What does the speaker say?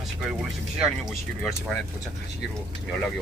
하실 거예요. 오늘 지금 시장님이 오시기로 10시 반에 도착하시기로 지금 연락이.